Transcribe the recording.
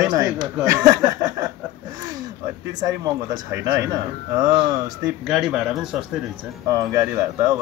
त्यति साह्रै महँगो त छैन हैन। उस्तै गाडी भाडा पनि सस्तै रहेछ। गाडी भाडा त।